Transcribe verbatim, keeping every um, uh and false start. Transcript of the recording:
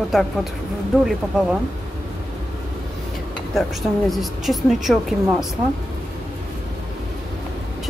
Вот так вот вдоль и пополам. Так, что у меня здесь? Чесночок и масло.